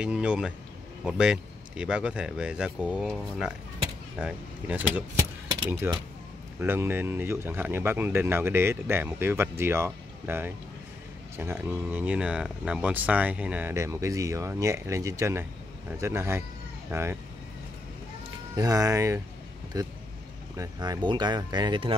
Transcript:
Nhôm này một bên thì bác có thể về gia cố lại. Đấy, thì nó sử dụng bình thường. Lưng lên, ví dụ chẳng hạn như bác đền nào cái đế để một cái vật gì đó đấy, chẳng hạn như là làm bonsai hay là để một cái gì đó nhẹ lên trên chân này, rất là hay. Đấy. Thứ hai, đây, hai bốn cái rồi, cái này cái thứ năm.